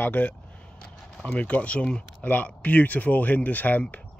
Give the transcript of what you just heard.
Maggot, and we've got some of that beautiful Hindus hemp.